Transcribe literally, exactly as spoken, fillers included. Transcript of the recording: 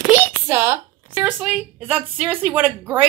Pizza? Seriously? Is that seriously what a great